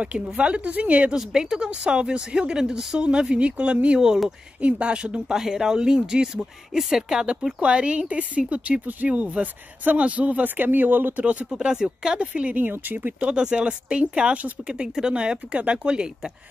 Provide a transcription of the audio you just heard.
Aqui no Vale dos Vinhedos, Bento Gonçalves, Rio Grande do Sul, na vinícola Miolo, embaixo de um parreiral lindíssimo e cercada por 45 tipos de uvas. São as uvas que a Miolo trouxe para o Brasil. Cada fileirinha é um tipo e todas elas têm cachos porque está entrando na época da colheita.